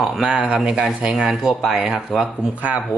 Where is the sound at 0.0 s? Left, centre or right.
Centre.